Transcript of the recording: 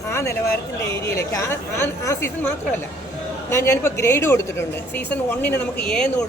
ആ നിലവാരത്തിന്റെ ഏരിയയിലേക്ക് ആ സീസൺ മാത്രമല്ല, ഞാനിപ്പോൾ ഗ്രേഡ് കൊടുത്തിട്ടുണ്ട്. സീസൺ 1-ന് നമുക്ക് എ എന്ന്.